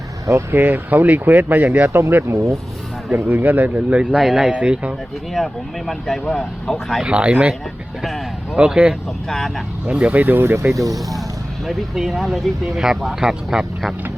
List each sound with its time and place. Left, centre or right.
0.5 s speech: right
1.9 s speech: right
3.3 s speech: right
3.9 s speech: centre
4.3 s speech: centre
4.5 s speech: centre
5.3 s speech: centre
7.0 s speech: centre
8.5 s speech: centre
9.3 s speech: centre
9.8 s speech: centre; by 10.7 s right
10.8 s speech: right
11.1 s speech: centre